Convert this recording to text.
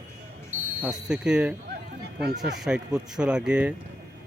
আজ থেকে 50-60 বছর আগে।